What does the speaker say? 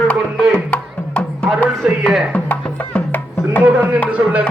கொண்டு அருள் செய்ய சின்முகன் என்று சொல்ல.